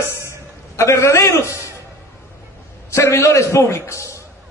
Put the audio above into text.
A verdaderos servidores públicos.